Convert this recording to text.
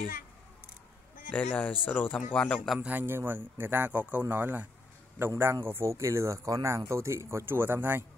Đây là sơ đồ tham quan động Tam Thanh, nhưng mà người ta có câu nói là Đồng Đăng có phố Kỳ Lừa, có nàng Tô Thị, có chùa Tam Thanh.